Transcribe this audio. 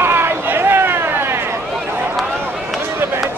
Yeah!